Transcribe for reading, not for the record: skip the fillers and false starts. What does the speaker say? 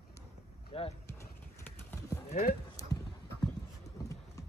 Gel. Ne?